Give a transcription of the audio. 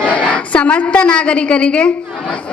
ಸಮಸ್ತ ನಾಗರಿಕರಿಗೆ.